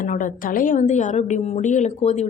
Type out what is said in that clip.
தன்னோட தலையை வந்து யாரோ இப்படி முடியலை கோதி.